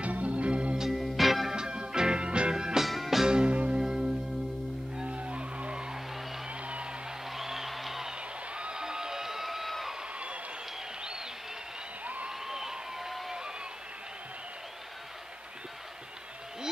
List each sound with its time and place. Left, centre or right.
0.0 s music: right
0.7 s music: centre
1.5 s music: right
2.5 s music: centre
3.3 s music: right
3.7 s music: centre
4.9 s skidding: right
6.4 s music: right
7.2 s music: centre
8.1 s crowd: right; by 9.9 s centre
10.1 s a sound: right
11.0 s applause: right
12.0 s a sound: right
12.3 s crowd: centre